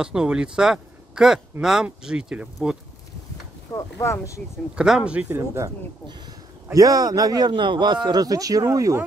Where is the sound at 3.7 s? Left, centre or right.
Left.